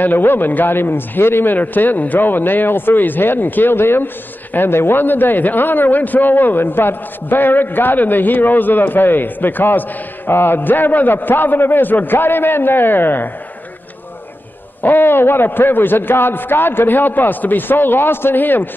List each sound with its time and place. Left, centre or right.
0.0 s a man's voice: left
14.8 s a man's voice: left